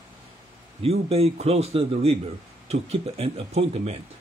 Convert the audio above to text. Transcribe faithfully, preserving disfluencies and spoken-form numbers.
Liu Bei crossed the river to keep an appointment.